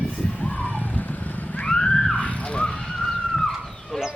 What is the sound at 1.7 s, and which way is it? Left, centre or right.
Vehicle, centre.